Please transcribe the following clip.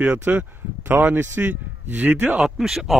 Fiyatı tanesi 7.66.